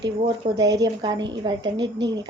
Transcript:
ఓర్పు, ధైర్యం కానీ వాటన్నిటిని.